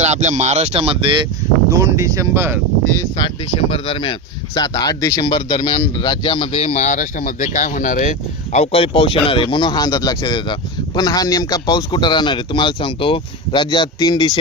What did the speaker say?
आपल्या महाराष्ट्रामध्ये 2 डिसेंबर ते 7 डिसेंबर दरम्यान, 7-8 डिसेंबर दरम्यान राज्यामध्ये, महाराष्ट्रामध्ये काय होणार आहे? अवकाळी पाऊस येणार आहे, म्हणून हा अंदाज लक्षात यायचा. पण हा नेमका पाऊस कुठं राहणार आहे तुम्हाला सांगतो. राज्यात 3 डिसेंबर.